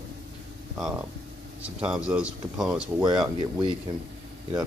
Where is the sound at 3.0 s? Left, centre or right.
Centre.